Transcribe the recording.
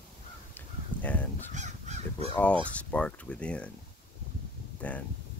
And if we're all sparked within, then